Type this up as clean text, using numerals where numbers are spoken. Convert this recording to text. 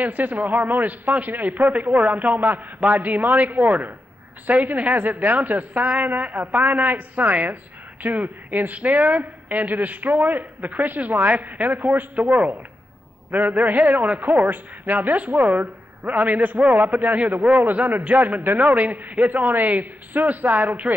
System of harmonious functioning, a perfect order. I'm talking about by demonic order. Satan has it down to a finite science to ensnare and to destroy the Christian's life and, of course, the world. They're headed on a course. Now, this world, I put down here, the world is under judgment, denoting it's on a suicidal trip.